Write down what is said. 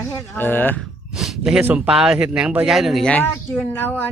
เฮ็ดเอา เออ ได้เฮ็ดสมปลาเฮ็ดหยังบ่ยายเดี๋ยวนี้ยาย ว่าจืนเอาอัน